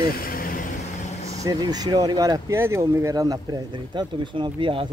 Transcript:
Se riuscirò ad arrivare a piedi o mi verranno a prendere. Intanto mi sono avviato.